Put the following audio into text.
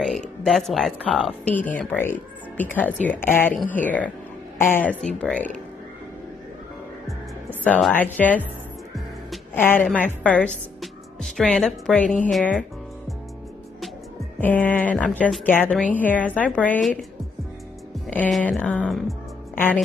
That's why it's called feed-in braids, because you're adding hair as you braid. So I just added my first strand of braiding hair, and I'm just gathering hair as I braid and adding.